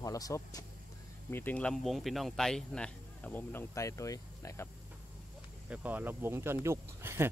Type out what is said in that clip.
หรสพ มีตึงรำวงปี้น้องไตนะ รำวงปี้น้องไตตวยนะครับ ไปผ่อรำวงย้อนยุค